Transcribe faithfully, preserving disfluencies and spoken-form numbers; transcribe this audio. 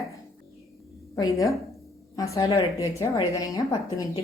അപ്പോൾ ഇത് മസാല പുരട്ടി വെച്ച വഴുതനങ്ങ പത്ത് മിനിറ്റ്.